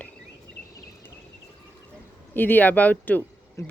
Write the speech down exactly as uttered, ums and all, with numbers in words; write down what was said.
ఇది about to.